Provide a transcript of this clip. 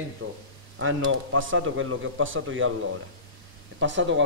Hanno passato quello che ho passato io allora. È passato.